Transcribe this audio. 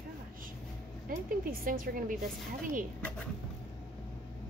Gosh, I didn't think these things were going to be this heavy.